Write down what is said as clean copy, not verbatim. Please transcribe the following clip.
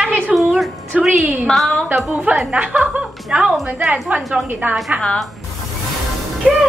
去处理猫的部分，然后我们再来换装给大家看。好。